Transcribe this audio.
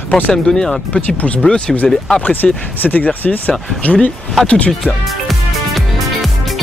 Pensez à me donner un petit pouce bleu si vous avez apprécié cet exercice. Je vous dis à tout de suite.